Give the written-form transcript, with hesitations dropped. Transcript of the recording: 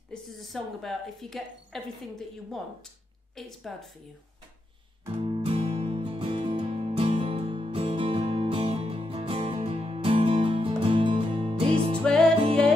This is a song about if you get everything that you want, it's bad for you. These 28